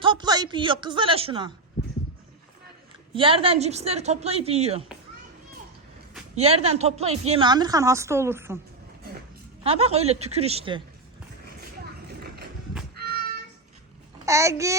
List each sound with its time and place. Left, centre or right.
0.0 s a woman's voice: centre
3.2 s a woman's voice: centre
6.3 s a woman's voice: centre
9.6 s a woman's voice: centre
14.3 s a woman's voice: centre